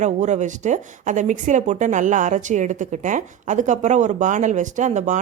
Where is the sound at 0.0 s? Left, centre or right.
Right.